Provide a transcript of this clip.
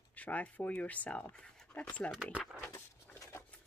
Try for yourself. That's lovely.